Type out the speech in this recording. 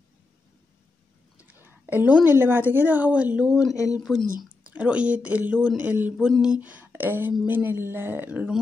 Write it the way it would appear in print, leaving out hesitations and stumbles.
اللون اللي بعد كده هو اللون البني. رؤية اللون البني من الرموز.